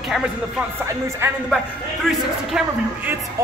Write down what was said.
Cameras in the front, side mirrors, and in the back. 360 camera view. It's